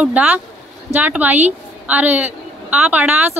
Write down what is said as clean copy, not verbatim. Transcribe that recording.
हुड्डा जाट भाई और आप अड़ास।